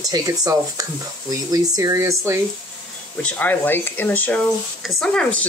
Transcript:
Take itself completely seriously, which I like in a show, because sometimes